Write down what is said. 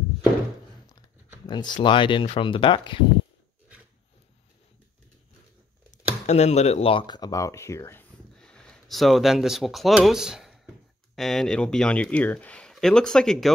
And slide in from the back. And then let it lock about here. So then this will close and it'll be on your ear. It looks like it goes.